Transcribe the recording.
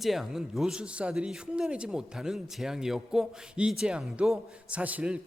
재앙은 요술사들이 흉내내지 못하는 재앙이었고, 이 재앙도 사실